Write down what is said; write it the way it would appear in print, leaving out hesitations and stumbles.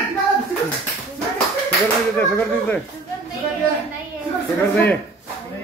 Sugar नहीं देते, sugar नहीं देते। शुगर नहीं है। शुगर नहीं है।